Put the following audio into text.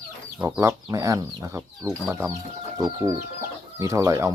บอกรับไม่อั้นนะครับ ลูกมาดำตัวผู้ มีเท่าไหร่เอา